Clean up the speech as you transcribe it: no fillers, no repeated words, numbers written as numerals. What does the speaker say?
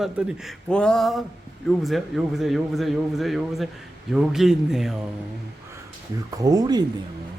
봤더니 와, 요거 보세요, 요거 보세요, 요거 보세요, 요거 보세요, 요거 보세요. 요게 있네요. 요 거울이 있네요.